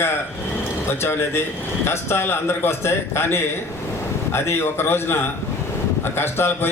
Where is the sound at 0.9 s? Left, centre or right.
Left.